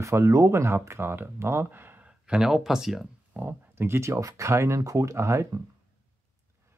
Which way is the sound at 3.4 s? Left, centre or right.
Right.